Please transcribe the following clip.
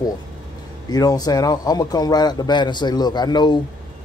You know what I'm saying? I'm going to come right out the bat and say, look, I know